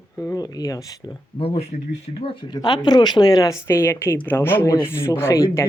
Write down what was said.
Ну, ясно. Молочний 220, а А прошлый раз ти який брав, що він Молочний брав, сухий він.